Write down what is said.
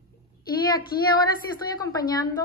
Y aquí ahora sí estoy acompañando.